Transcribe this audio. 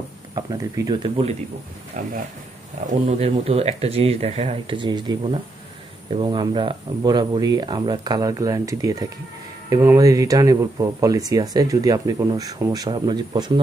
আপনাদের ভিডিওতে বলে দিব। আমরা অন্যদের মতো একটা জিনিস দেখায় আরেকটা জিনিস দিব না, এবং আমরা বরাবরই কালার গ্যারান্টি দিয়ে থাকি এবং আমাদের রিটার্নেবল পলিসি আছে। যদি আপনি কোনো সমস্যা, আপনার যদি পছন্দ।